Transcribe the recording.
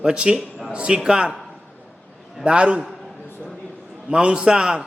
પછી શિકાર, દારૂ, માંસાહાર.